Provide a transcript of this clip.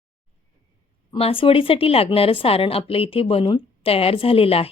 मासवडीसाठी लागणारं सारण आपलं इथे बनवून तयार झालेलं आहे.